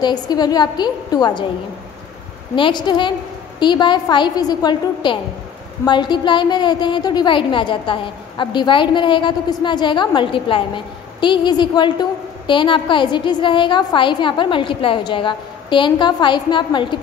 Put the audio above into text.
तो एक्स की वैल्यू आपकी 2 आ जाएगी। नेक्स्ट है t by 5 is equal to 10, multiply में रहते हैं तो डिवाइड में आ जाता है, अब डिवाइड में रहेगा तो किस में आ जाएगा, मल्टीप्लाई में। T is equal to 10 आपका as it is रहेगा, 5 यहाँ पर मल्टीप्लाई हो जाएगा, 10 का 5 में आप मल्टीप्लाई।